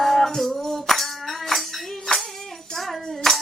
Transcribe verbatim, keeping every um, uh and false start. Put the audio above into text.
સુપારીને.